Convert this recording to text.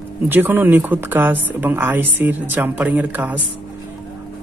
যে কোনো নিখুঁত কাজ এবং আইসির জাম্পারিংয়ের কাজ।